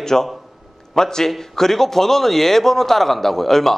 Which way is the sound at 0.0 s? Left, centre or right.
Centre.